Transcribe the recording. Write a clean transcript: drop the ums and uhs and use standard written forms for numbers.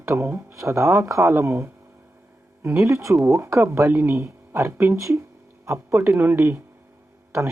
సదాకాలము నిలుచు ఒక్క బలిని అర్పించి అప్పటి నుండి తన.